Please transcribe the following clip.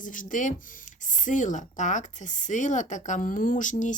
Завжди сила, так? Це сила, така мужність.